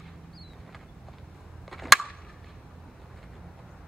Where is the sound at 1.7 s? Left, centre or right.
Centre.